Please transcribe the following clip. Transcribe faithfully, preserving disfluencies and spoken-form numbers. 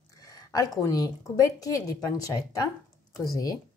Alcuni cubetti di pancetta, così.